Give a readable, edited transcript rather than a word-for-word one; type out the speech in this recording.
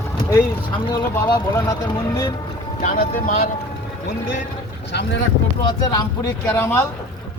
এই সামনে হলো বাবা ভোলানাথের মন্দির, ডানাতে মার মন্দির, সামনে একটা টোটো আছে রামপুরি কেরামাল।